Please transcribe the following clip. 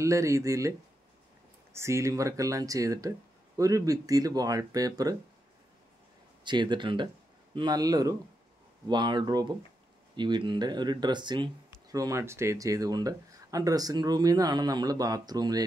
നല്ല രീതിയിൽ സീലിംഗ് വർക്കെല്ലാം ചെയ്തിട്ട് ഒരു ഭിത്തിയിൽ വാൾപേപ്പർ ചെയ്തിട്ടുണ്ട്. നല്ലൊരു വാൾഡ്രോബും ഈ വീടിന്റെ ഒരു ഡ്രസ്സിങ് റൂമായിട്ട് സ്റ്റേ ചെയ്തുകൊണ്ട് ആ ഡ്രസ്സിങ് റൂമിൽ നിന്നാണ് നമ്മൾ ബാത്റൂമിലേക്ക്.